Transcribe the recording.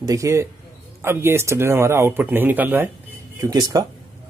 देखिए अब ये स्टेबलाइजर हमारा आउटपुट नहीं निकाल रहा है क्योंकि इसका